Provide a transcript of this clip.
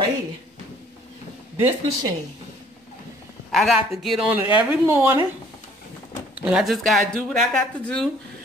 Right here. This machine. I got to get on it every morning. And I just got to do what I got to do.